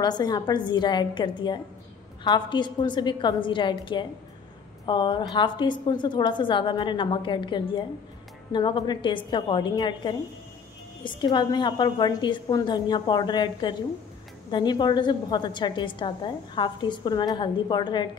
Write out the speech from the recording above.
थोड़ा सा यहाँ पर ज़ीरा ऐड कर दिया है, हाफ़ टी स्पून से भी कम ज़ीरा ऐड किया है और हाफ़ टी स्पून से थोड़ा सा ज़्यादा मैंने नमक ऐड कर दिया है। नमक अपने टेस्ट के अकॉर्डिंग ऐड करें। इसके बाद मैं यहाँ पर 1 टीस्पून धनिया पाउडर ऐड कर रही हूँ। धनिया पाउडर से बहुत अच्छा टेस्ट आता है। हाफ़ टी स्पून मैंने हल्दी पाउडर ऐड।